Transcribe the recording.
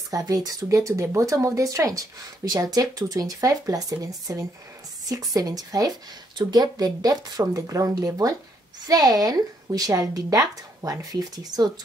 Excavate to get to the bottom of the trench. We shall take 225 plus 675 to get the depth from the ground level. Then we shall deduct 150. So